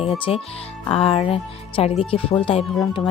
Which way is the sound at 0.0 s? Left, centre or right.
Left.